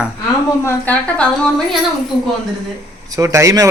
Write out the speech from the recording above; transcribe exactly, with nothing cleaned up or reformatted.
ஆமாம்மா, கரெக்டாக பதினோரு மணி ஆனால் உனக்கு தூக்கம் வந்துடுது. ஸோ டைமே.